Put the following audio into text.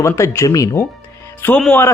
ಜಮೀನು ಸೋಮವಾರ.